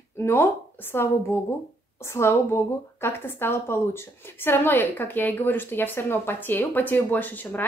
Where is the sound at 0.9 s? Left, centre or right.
Left.